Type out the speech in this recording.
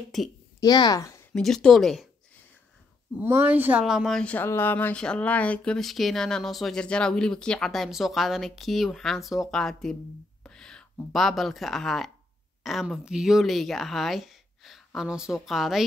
Yaa ma jirtoo leh. Maasha Allah, maasha Allah, maasha Allah. Kabashkeenana noo soo jarjaraa. Weliba kii caddaay ma soo qaadanay, kii waxaan soo qaatay baabalka ahaa ama violeyga ahaay anoo soo qaaday.